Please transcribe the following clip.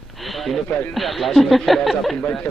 बेनिफ्राय लासैनो खेलाया जाफिनबाय।